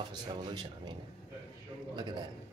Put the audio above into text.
Office Evolution. I mean, look at that.